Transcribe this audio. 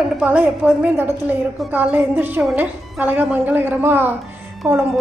2 பழம் எப்போதுமே இந்த இடத்துல இருக்கும். காலைல எந்திரிச்ச உடனே அழகாக மங்களகரமாக கோலம்.